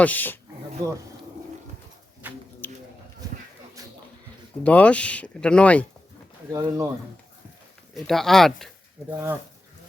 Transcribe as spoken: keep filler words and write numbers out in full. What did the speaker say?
দশ। এটা দশ। দশ, এটা নয়। এটা হলো নয়। এটা আট। এটা আট।